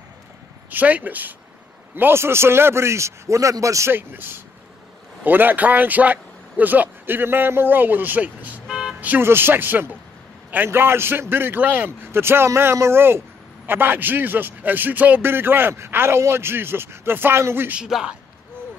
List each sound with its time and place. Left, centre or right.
0.7 s a man's voice: right
3.9 s speech: right
8.6 s vehicle: centre
9.2 s a man's voice: right
17.8 s a man's voice: centre